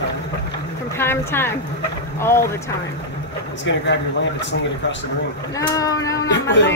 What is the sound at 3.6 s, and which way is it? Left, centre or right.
Speech, left.